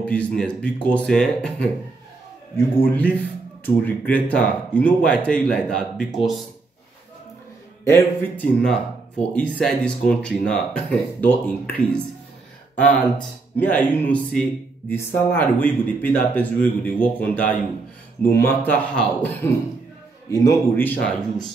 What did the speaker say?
Business, because you go live to regret am. You know why I tell you like that? Because everything now for inside this country now don increase, and me and you know say the salary wey you go dey pay that person wey go dey work under you, no matter how, e no go reach am use.